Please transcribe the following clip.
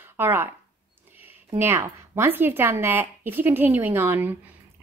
All right. Now, once you've done that, if you're continuing on,